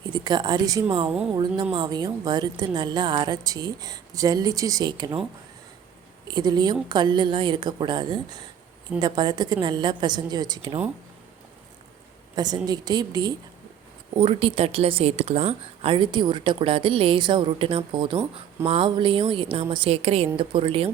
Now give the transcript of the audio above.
இதுக்கு அரிசி மாவும் உளுந்த மாவையும் வறுத்து நல்லா அரைச்சி ஜல்லிச்சு சேர்க்கணும். இதுலேயும் கல்லுலாம் இருக்கக்கூடாது. இந்த பதத்துக்கு நல்லா பிசைஞ்சு வச்சுக்கணும். பிசைஞ்சிக்கிட்டு இப்படி உருட்டி தட்டில் சேர்த்துக்கலாம். அழுத்தி உருட்டக்கூடாது, லேசாக உருட்டுனா போதும். மாவுலேயும் நாம் சேர்க்குற எந்த பொருளையும்.